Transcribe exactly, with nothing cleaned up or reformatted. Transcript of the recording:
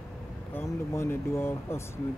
I'm the one that do all the hustling.